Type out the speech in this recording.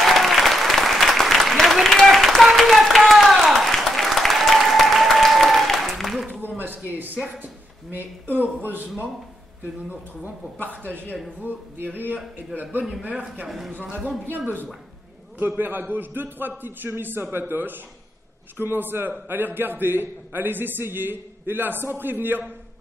Bienvenue à Candidata! Nous nous retrouvons masqués, certes, mais heureusement que nous nous retrouvons pour partager à nouveau des rires et de la bonne humeur, car nous en avons bien besoin. Je repère à gauche deux, trois petites chemises sympatoches. Je commence à les regarder, à les essayer, et là, sans prévenir,